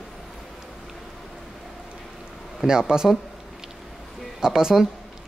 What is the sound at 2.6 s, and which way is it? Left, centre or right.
Speech, centre.